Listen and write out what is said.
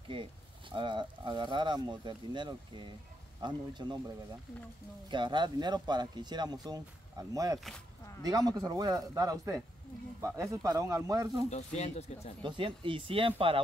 Que agarráramos el dinero que... Ah, no he dicho nombre, ¿verdad? No, no. Que agarrara dinero para que hiciéramos un almuerzo. Digamos que se lo voy a dar a usted. Eso es para un almuerzo. 200 quetzales. 200 y 100 para